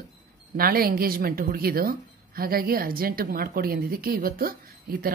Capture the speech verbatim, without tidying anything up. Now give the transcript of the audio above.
ನಾಳೆ ಎಂಗೇಜ್ಮೆಂಟ್ ಹುಡುಗಿದು, ಹಾಗಾಗಿ ಅರ್ಜೆಂಟಿಗೆ ಮಾಡಿಕೊಡಿ ಅಂದಿದ್ದಕ್ಕೆ ಇವತ್ತು ಈ ಥರ.